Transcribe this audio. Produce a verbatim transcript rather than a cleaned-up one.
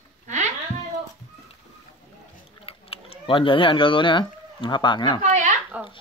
Hả? Còn giờ nhá, ăn cơ nè. Hả bạc nha. Coi á.